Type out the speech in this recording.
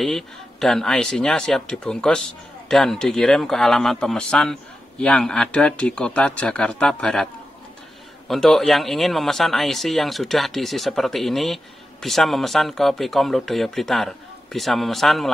Dan IC-nya siap dibungkus dan dikirim ke alamat pemesan yang ada di kota Jakarta Barat. Untuk yang ingin memesan IC yang sudah diisi seperti ini, bisa memesan ke Picom Lodoyo Blitar. Bisa memesan.